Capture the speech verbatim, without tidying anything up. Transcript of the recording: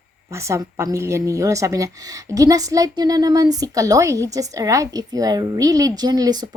Pa sa pamilya ni Yulo. Sabi niya, "Ginaslight nyo na naman si Kaloy. He just arrived. If you are really genuinely supporting